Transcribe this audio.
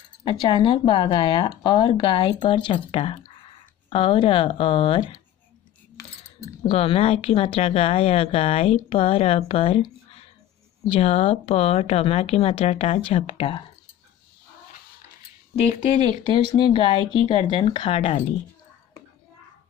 अचानक बाघ आया और गाय पर झपटा। और ग में आ की मात्रा गाय गाय, पर झ प ट मा की मात्रा टा झपटा। देखते देखते उसने गाय की गर्दन खा डाली।